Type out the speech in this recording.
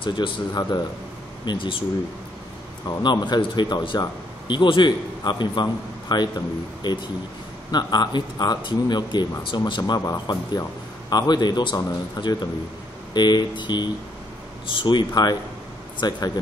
这就是它的面积速率。好，那我们开始推导一下，移过去 r 平方派等于 at，那 r 因为 r 题目没有给嘛，所以我们想办法把它换掉。r 会等于多少呢？它就会等于 at 除以派再开根。